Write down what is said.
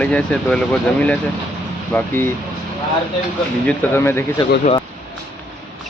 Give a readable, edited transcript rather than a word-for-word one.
જાય છે તો એ લોકો જમી લે છે. બાકી બીજું તો તમે દેખી શકો છો.